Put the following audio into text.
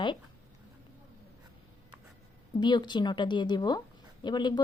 বিয়োগ চিহ্নটা দিয়ে দিব। এবার লিখব।